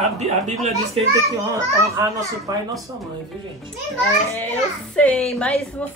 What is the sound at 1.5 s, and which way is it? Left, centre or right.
Speech, centre.